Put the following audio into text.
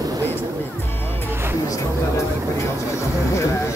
Please don't let anybody else get on the track.